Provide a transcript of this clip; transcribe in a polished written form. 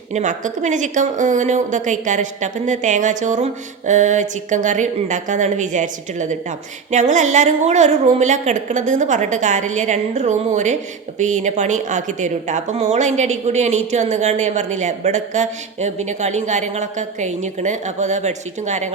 പിന്നെ മക്കൾക്ക് പിന്നെ ചിക്കൻ ഇങ്ങനെ ഇതൊക്കെ കഴിക്കാറ് ഇഷ്ടം. അപ്പം ഇന്ന് തേങ്ങാച്ചോറും ചിക്കൻ കറി ഉണ്ടാക്കാമെന്നാണ് വിചാരിച്ചിട്ടുള്ളത് കേട്ടോ. ഞങ്ങളെല്ലാവരും കൂടെ ഒരു റൂമിലാണ് കിടക്കണത് എന്ന് പറഞ്ഞിട്ട് കാര്യമില്ല, രണ്ട് റൂമും ഒരു പിന്നെ പണി ആക്കി തരും കേട്ടോ. അപ്പം മോൾ അതിന്റെ അടിയിൽ കൂടി എണീറ്റ് വന്നു കണ്ട് ഞാൻ പറഞ്ഞില്ല, ഇവിടെയൊക്കെ പിന്നെ കളിയും കാര്യങ്ങളൊക്കെ കഴിഞ്ഞിരിക്കണ്. അപ്പോൾ അതാ ബെഡ്ഷീറ്റും കാര്യങ്ങളൊക്കെ.